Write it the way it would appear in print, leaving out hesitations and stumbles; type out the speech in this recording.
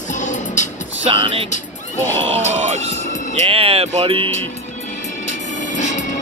Sonic Force! Yeah, buddy!